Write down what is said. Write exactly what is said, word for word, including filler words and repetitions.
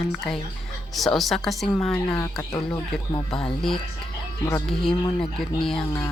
Kay sa usa ka semana katulo gyud mo balik. Murag gihimo na gyud niya nga.